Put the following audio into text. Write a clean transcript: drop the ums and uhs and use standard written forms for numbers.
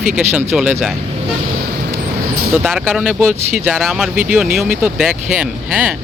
Notification চলে যায়। তো তার কারণে বলছি, যারা আমার ভিডিও নিয়মিত দেখেন, হ্যাঁ,